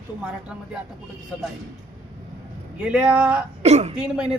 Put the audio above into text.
तो महाराष्ट्रामध्ये आता कुठं दिसत आहे. गेल्या 3 महिने.